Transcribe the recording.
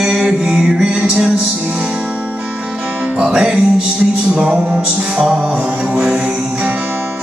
Here in Tennessee, while Annie sleeps alone so far away.